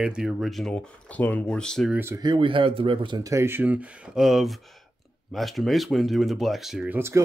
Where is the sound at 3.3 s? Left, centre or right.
Right.